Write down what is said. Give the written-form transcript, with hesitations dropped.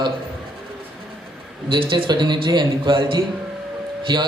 Justice, fraternity and equality. He